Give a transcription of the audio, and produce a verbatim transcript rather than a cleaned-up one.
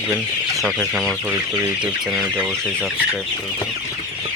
শখের খামার ফরিদপুর ইউটিউব চ্যানেলটি অবশ্যই সাবস্ক্রাইব করবেন।